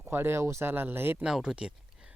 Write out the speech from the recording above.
खोडव्या ऊसाला लयच नाव ठेवतात.